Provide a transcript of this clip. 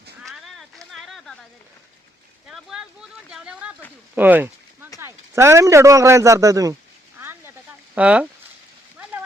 हा ना, तो नाही राहत आता घरी. त्याला बस बोलवून ठेवल्यावर राहतो तो. होय. मग काय? चांगल्या म्हणजे डोंगराने चारताय तुम्ही. आणलं तर काय? हा. म्हणलं.